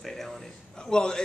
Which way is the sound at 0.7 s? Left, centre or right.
Centre.